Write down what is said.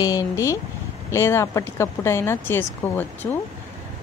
చేయండి, లేదా అప్పటికప్పుడైనా చేసుకోవచ్చు.